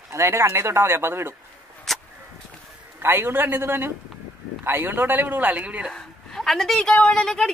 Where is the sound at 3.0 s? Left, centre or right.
Right.